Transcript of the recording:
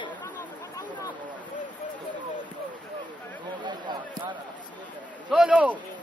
¡Solo!